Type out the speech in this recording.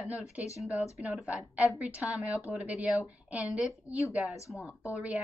Notification bell to be notified every time I upload a video. And if you guys want full reactions,